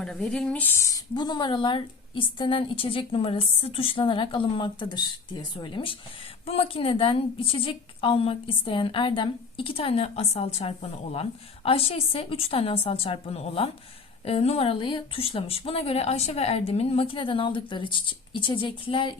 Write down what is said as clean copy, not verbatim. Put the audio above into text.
Verilmiş. Bu numaralar istenen içecek numarası tuşlanarak alınmaktadır diye söylemiş. Bu makineden içecek almak isteyen Erdem 2 tane asal çarpanı olan, Ayşe ise 3 tane asal çarpanı olan numaralıyı tuşlamış. Buna göre Ayşe ve Erdem'in makineden aldıkları içecekler